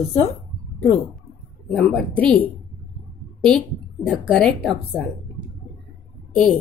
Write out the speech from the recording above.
Also true. Number 3. Tick the correct option. A.